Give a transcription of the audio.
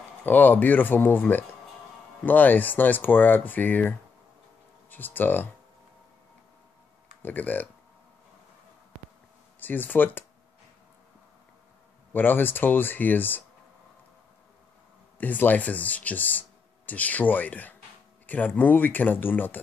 Oh, beautiful movement. Nice, nice choreography here. Just, look at that. See his foot? Without his toes, his life is just destroyed. He cannot move, he cannot do nothing.